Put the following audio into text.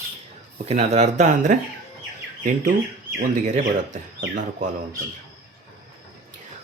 ಓಕೆನಾ? ಅದರ ಅರ್ಧ ಅಂದರೆ 8 ಒಂದು ಗೆರೆ ಬರುತ್ತೆ 16 ಕಾಲು ಅಂತಂದರೆ.